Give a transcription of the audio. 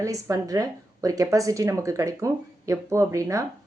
Analyse பண்ணுற ஒரு capacity நமக்கு கிடைக்கும். எப்போ அப்படின்னா,